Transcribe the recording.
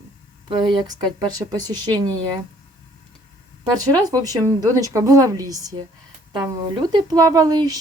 Як сказати, перше посещення. Перший раз, в общем, донечка була в лісі. Там люди плавали.